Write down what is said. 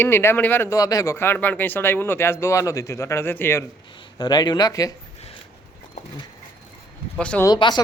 એની ડામણી વારે દોવા બેગો, ખાણ બાણ કંઈ સડાયું નહોતું, આજ દોવા નહોતી થયું, અટાણે તેથી રાયડ્યું નાખે. પછી હું પાછો.